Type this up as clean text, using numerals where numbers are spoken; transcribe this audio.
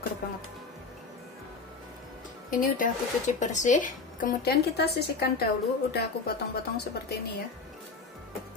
Seger banget. Ini udah aku cuci bersih. Kemudian kita sisihkan dahulu. Udah aku potong-potong seperti ini ya.